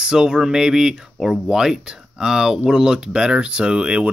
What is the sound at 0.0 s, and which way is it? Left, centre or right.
Speech, centre.